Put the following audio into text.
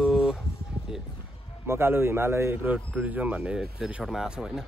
Makalu Himalaya agro tourism भन्ने त्यो रिसोर्टमा आएको छौँ होइन।